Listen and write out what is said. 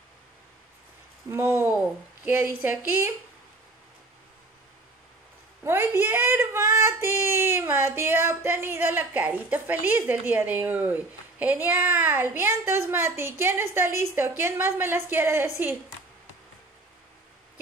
Mo. ¿Qué dice aquí? Muy bien, Mati. Mati ha obtenido la carita feliz del día de hoy. Genial. Vientos, Mati. ¿Quién está listo? ¿Quién más me las quiere decir?